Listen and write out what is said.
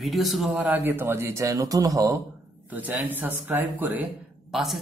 Video শুরু হওয়ার আগে তোমার যে চ্যানেল নতুন হও তো চ্যানেলটি সাবস্ক্রাইব করে পাশে।